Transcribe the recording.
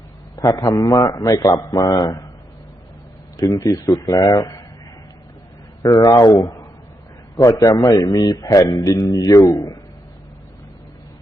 ถ้าธรรมะไม่กลับมา ถึงที่สุดแล้ว เรา ก็จะไม่มีแผ่นดินอยู่